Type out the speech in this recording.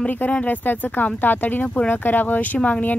डांबरीकरण रस्त्याचं काम तातडीनं पूर्ण करावं अशी मागणी.